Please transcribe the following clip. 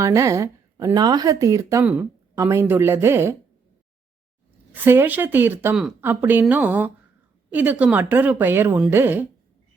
நாகதீர்த்தம் அமைந்துள்ளது. சேஷ தீர்த்தம் அப்படின்னும் இதுக்கு மற்றொரு பெயர் உண்டு.